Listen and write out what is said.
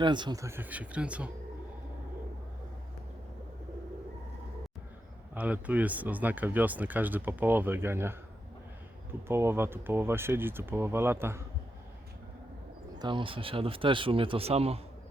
Kręcą tak, jak się kręcą. Ale tu jest oznaka wiosny, każdy po połowę gania. Tu połowa siedzi, tu połowa lata. Tam u sąsiadów też umie to samo.